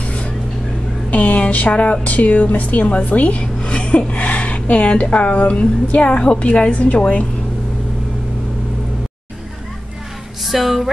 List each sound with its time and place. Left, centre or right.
0.0 s vehicle: left
1.1 s a sound: left
1.5 s a woman's voice: left
2.8 s a woman's voice: left
3.6 s gasp: left
4.1 s a sound: left
5.1 s a woman's voice: left
6.4 s a woman's voice: left
10.4 s a woman's voice: centre